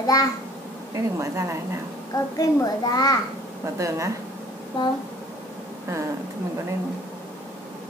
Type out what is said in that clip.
Ra. Cái được mở ra là thế nào? Có cái mở ra. Mở tường á? Vâng. À, thì mình có nên.